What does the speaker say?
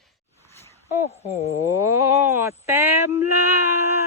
โอ้โห เต็มเล